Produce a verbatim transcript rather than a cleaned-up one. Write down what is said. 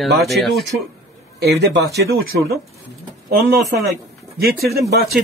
Bahçede uçur, evde bahçede uçurdum. Ondan sonra getirdim bahçede.